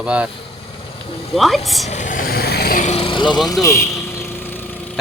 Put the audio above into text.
আবার। What? Hello বন্ধু।